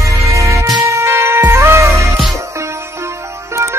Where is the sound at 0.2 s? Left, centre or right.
Right.